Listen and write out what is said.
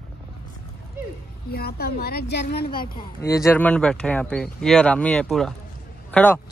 यहाँ पे हमारा जर्मन बैठा है। ये जर्मन बैठा है यहाँ पे, ये हरामी है पूरा। खड़ा हो।